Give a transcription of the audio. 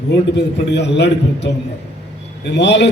Road మీద పడి అల్లాడిపోతూ ఉన్నారు. మేము.